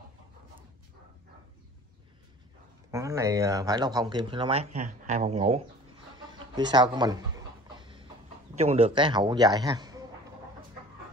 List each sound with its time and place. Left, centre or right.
2.9 s speech: centre
6.7 s speech: centre
7.7 s train: centre
8.5 s speech: centre